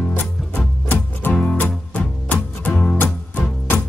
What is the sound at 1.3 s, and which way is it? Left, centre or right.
Music, left.